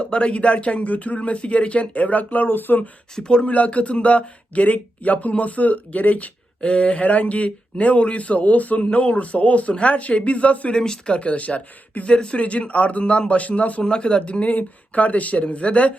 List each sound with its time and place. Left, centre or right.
0.0 s speech: left
3.2 s speech: left
3.4 s speech: left
6.6 s speech: left
9.7 s speech: left
10.8 s speech: left
11.2 s speech: left
12.0 s speech: left
12.4 s speech: left
13.8 s speech: left
14.5 s speech: left
15.4 s speech: left